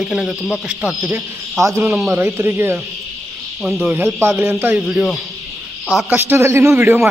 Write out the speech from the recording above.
ನನಗೆ ತುಂಬ ಕಷ್ಟ ಆಗ್ತಿದೆ. ಆದರೂ ನಮ್ಮ ರೈತರಿಗೆ ಒಂದು ಹೆಲ್ಪ್ ಆಗಲಿ ಅಂತ ಈ ವಿಡಿಯೋ, ಆ ಕಷ್ಟದಲ್ಲಿನೂ ವಿಡಿಯೋ.